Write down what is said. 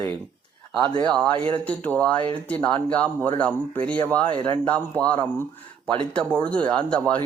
அது 1904ஆம் வருடம் பெரியவா இரண்டாம் பாரம் படித்தபொழுது அந்த.